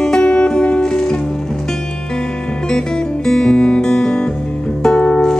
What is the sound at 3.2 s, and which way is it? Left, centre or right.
Music, centre.